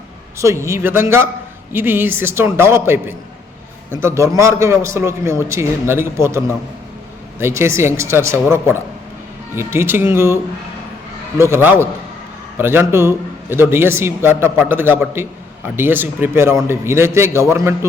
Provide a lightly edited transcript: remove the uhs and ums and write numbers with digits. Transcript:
So ఈ విధంగా ఇది సిస్టమ్ డెవలప్ అయిపోయింది. ఇంత దుర్మార్గ వ్యవస్థలోకి మేము వచ్చి నలిగిపోతున్నాం. దయచేసి యంగ్స్టర్స్ ఎవరో కూడా ఈ టీచింగ్లోకి రావద్దు. ప్రజెంటు ఏదో డిఎస్సి గట్టా పడ్డది కాబట్టి ఆ డిఎస్సికి ప్రిపేర్ అవ్వండి. వీలైతే గవర్నమెంట్.